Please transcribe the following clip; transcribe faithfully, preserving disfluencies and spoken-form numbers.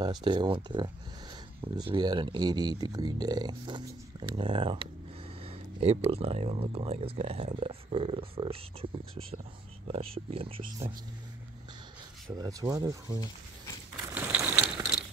Last day of winter was we had an eighty degree day, and now April's not even looking like it's gonna have that for the first two weeks or so. So that should be interesting. So that's weather for you.